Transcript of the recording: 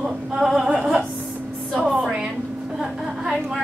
Sup, Fran? Hi, Mark.